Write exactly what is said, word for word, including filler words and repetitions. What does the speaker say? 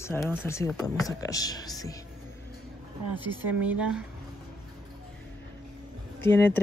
A ver, vamos a ver si lo podemos sacar. Sí. Así se mira. Tiene tres.